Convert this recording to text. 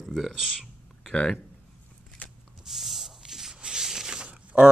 This, okay? All